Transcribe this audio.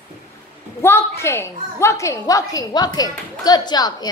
Walking, walking, walking, walking. Good job. Yeah.